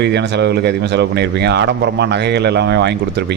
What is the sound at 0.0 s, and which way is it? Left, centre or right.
Speech, right.